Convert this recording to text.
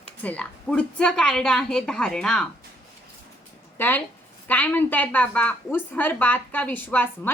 चला, पुढचं कार्ड आहे धारणा. तर काय म्हणतायत बाबा? उस हर बात का विश्वास मत.